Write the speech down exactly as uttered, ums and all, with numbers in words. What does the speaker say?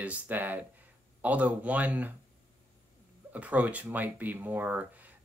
Is that although one approach might be more